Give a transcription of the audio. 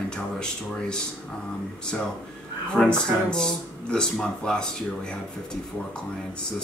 And tell their stories. So, for instance, this month last year we had 54 clients.